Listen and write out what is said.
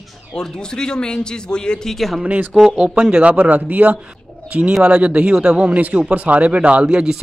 और दूसरी जो मेन चीज़ वो ये थी कि हमने इसको ओपन जगह पर रख दिया, चीनी वाला जो दही होता है वो हमने इसके ऊपर सारे पे डाल दिया, जिससे।